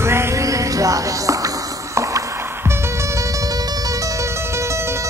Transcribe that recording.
Raindrops.